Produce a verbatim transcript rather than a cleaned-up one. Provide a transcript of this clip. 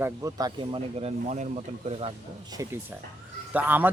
রাখবো, তাকে মনে করেন মনের মতন করে রাখবো, সেটি চায়। তো আমাদের।